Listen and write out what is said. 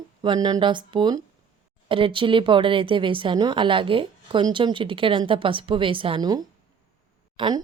1.5 spoon red chilli powder అయితే వేసాను. అలాగే కొంచెం చిటికెడంత పసుపు వేసాను. అండ్.